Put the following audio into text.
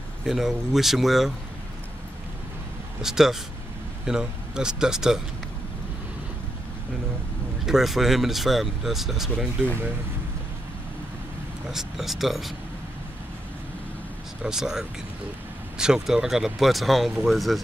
You know, we wish him well. It's tough, you know, that's tough. You know, pray for him and his family. That's what I can do, man. That's tough. So I'm sorry, I'm getting a little choked up. I got a bunch of homeboys that's